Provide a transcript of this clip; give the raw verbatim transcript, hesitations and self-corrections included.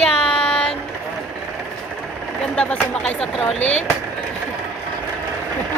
Yan. Ganda ba sumakay sa trolley?